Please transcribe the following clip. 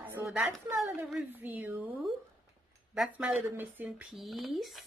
So that's my little review. That's my little missing piece.